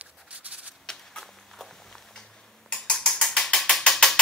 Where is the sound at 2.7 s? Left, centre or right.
Centre.